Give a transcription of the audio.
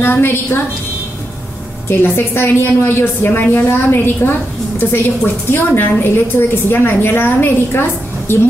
Las Américas, que la sexta avenida de Nueva York se llama Avenida Las Américas. Entonces ellos cuestionan el hecho de que se llama Avenida Las Américas y